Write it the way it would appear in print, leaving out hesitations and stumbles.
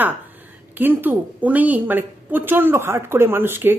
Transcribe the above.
কিন্তু উনি মানে প্রচণ্ড হার্ট করে মানুষকে।